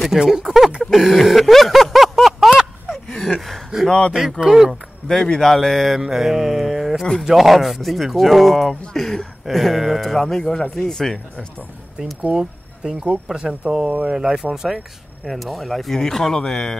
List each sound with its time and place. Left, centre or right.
0.0 s speech: centre
0.9 s a sound: centre
3.7 s a sound: centre
4.4 s speech: centre
5.0 s speech: centre
8.9 s speech: centre
12.2 s speech: centre
15.2 s speech: centre